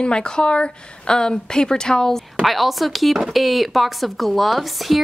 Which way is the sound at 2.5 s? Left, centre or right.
Centre.